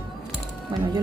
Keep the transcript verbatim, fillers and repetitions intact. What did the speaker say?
Bueno, yo